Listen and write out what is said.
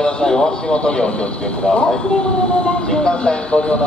ださい。お足元にお気をつけください。新幹線ご利用の